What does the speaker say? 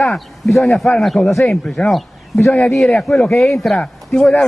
Bisogna fare una cosa semplice, no? Bisogna dire a quello che entra: ti vuoi dare